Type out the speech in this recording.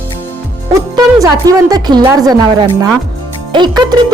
उत्तम जातीवंत खिल्लार जनावरांना एकत्रित.